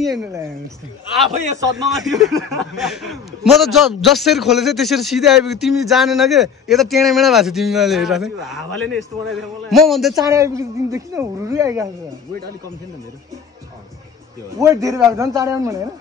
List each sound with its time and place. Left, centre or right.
0.0 s a man's voice: centre
1.3 s a man's voice: centre
1.6 s a man's voice: centre
14.6 s a man's voice: centre